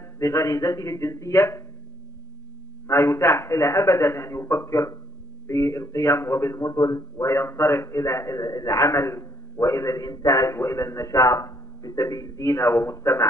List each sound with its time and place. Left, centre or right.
0.2 s a man's voice: left
2.9 s a man's voice: left